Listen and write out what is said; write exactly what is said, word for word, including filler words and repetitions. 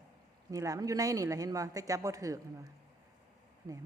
นี่ล่ะมันอยู่ในนี่ล่ะเห็นบ่แต่จับบ่ถูกเห็นบ่ เนี่ย